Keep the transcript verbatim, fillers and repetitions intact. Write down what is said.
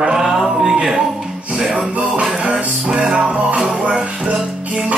Round begin. Even though it hurts when I'm off of work, looking.